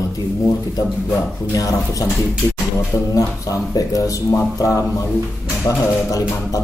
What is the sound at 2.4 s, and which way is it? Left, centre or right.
Music, left.